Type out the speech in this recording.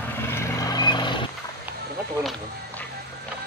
Apa tuh?